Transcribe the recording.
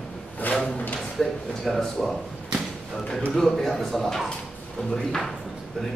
Dalam aspek pencegahan rasuah, kedua-dua pihak bersalah, pemberi, penerima.